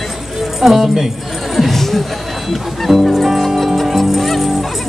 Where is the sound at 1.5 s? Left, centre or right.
Centre.